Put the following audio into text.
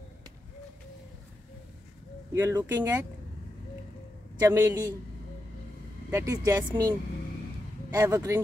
You are looking at Chameli, that is jasmine, evergreen